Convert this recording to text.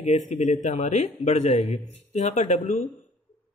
Gas की विलेयता हमारी बढ़ जाएगी। तो यहाँ पर W।